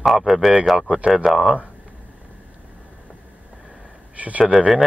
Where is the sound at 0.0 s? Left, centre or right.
Centre.